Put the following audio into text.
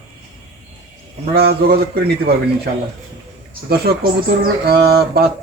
আপনারা যোগাযোগ করে নিতে পারবেন ইনশাআল্লাহ। দর্শক, কবুতর।